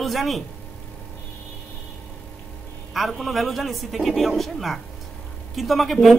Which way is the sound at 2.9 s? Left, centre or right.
Centre.